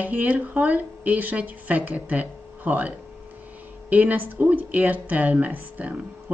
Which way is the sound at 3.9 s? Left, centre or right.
Right.